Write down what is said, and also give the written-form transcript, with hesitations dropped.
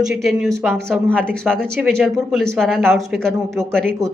GTN ન્યૂઝમાં આપ સૌનું હાર્દિક સ્વાગત છે. વેજલપુર પોલીસ દ્વારા લાઉડસ્પીકરનો ઉપયોગ કરી.